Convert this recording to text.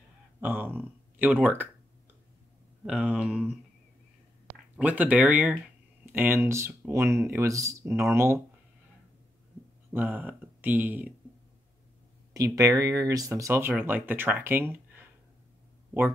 It would work. With the barrier, and when it was normal, the barriers themselves, or like the tracking, worked.